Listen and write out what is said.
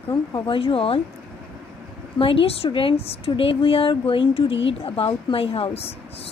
How are you all? My dear students, today we are going to read about my house.